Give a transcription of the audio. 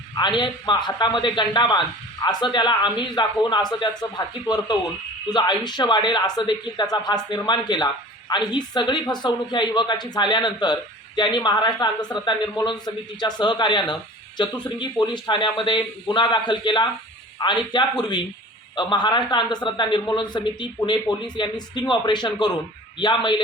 आणि हातामध्ये गंडा बांध असं त्याला आमिष दाखवून, असं त्याचं भाकीत वर्तवून तुझं आयुष्य वाढेल असं देखील त्याचा भास निर्माण केला. आणि ही सगळी फसवणूक या युवकाची झाल्यानंतर त्यांनी महाराष्ट्र अंधश्रद्धा निर्मूलन समितीच्या सहकार्यानं चतुशृंगी पोलीस ठाण्यामध्ये गुन्हा दाखल केला. आणि त्यापूर्वी महाराष्ट्र अंधश्रद्धा निर्मूलन समिती, पुणे पोलीस यांनी स्टिंग ऑपरेशन करून या महिलेला